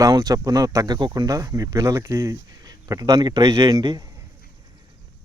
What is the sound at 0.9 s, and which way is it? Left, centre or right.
Speech, right.